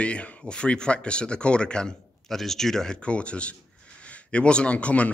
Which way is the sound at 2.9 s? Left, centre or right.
Left.